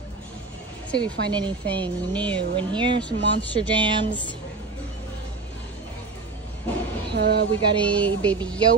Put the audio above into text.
See if we find anything new in here. Some Monster Jams. We got a Baby Yoda.